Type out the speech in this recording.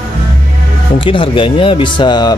Mungkin harganya bisa